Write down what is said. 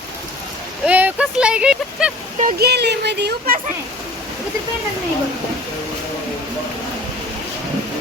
ए, कसलाय ग? तो गेले मध्ये उपास आहे. कुठे पेणार नाही बघ.